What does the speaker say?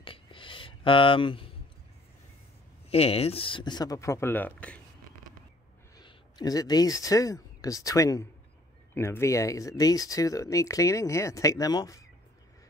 Let's have a proper look. Is it these two? Because twin, you know, V8. Is it these two that need cleaning? Here, take them off.